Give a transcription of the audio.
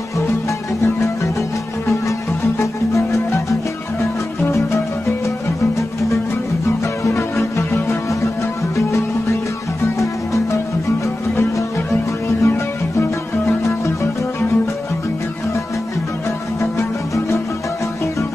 (no speech)